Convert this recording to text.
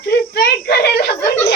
पेट करेला।